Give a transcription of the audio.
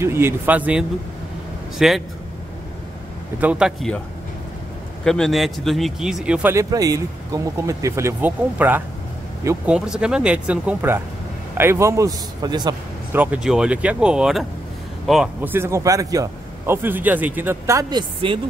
E ele fazendo, certo? Então tá aqui, ó. Caminhonete 2015. Eu falei pra ele, como eu comentei, falei, vou comprar. Eu compro essa caminhonete se eu não comprar. Aí vamos fazer essa troca de óleo aqui agora. Ó, vocês acompanharam aqui, ó. Ó o fio de azeite, ainda tá descendo.